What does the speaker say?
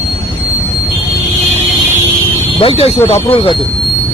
Bike taxi ஓட்ட approval காட்டு.